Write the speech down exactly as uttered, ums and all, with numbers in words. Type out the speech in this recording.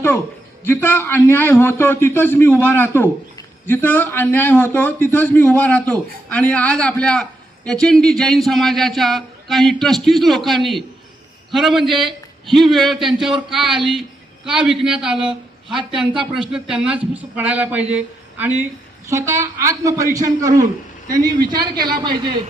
होतो. जिथं अन्याय होतो तिथंच मी उभा राहतो, जिथं अन्याय होतो तिथंच मी उभा राहतो. आणि आज आपल्या H N D Jain समाजाच्या काही ट्रस्टीज लोकांनी खरं म्हणजे ही वेळ त्यांच्यावर का आली, का विकण्यात आलं, हा त्यांचा प्रश्न त्यांनाच पडायला पाहिजे आणि स्वतः आत्मपरीक्षण करून त्यांनी विचार केला पाहिजे.